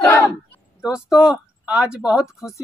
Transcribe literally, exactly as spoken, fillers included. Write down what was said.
दोस्तों, आज बहुत खुशी।